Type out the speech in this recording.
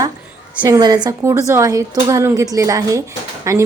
शेंगदाण्याचा कूट जो आहे तो घालून घेतलेला आहे आणि.